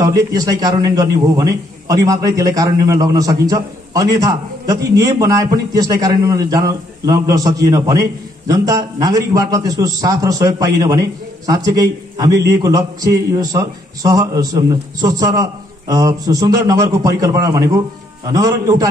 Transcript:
त्यसलाई कार्यान्वयन गर्ने हो भने अनि मात्रै त्यसलाई कार्यान्वयनमा लग्न सकिन्छ। अन्यथा जति नियम बनाए पनि त्यसलाई कार्यान्वयनमा जान लग्न सकिएन भने, जनता नागरिकबाट त्यसको साथ र सहयोग पाइएन भने साँच्चीकै हामीले लिएको लक्ष्य यो स्वच्छ र सुन्दर नगरको परिकल्पना भनेको नगर एउटा।